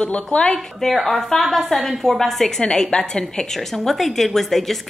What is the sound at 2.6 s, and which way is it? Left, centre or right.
Speech, centre.